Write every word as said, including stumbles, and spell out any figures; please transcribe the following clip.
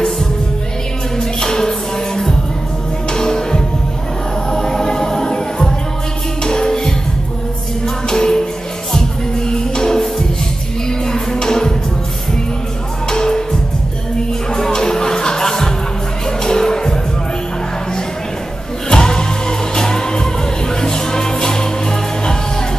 So we're ready when the kill time comes. Wide awake in bed, words in my brain. Secretly you love this. Do you even wanna go free? Let me in your eyes, show you what the guilt means. You can try and fight, but I.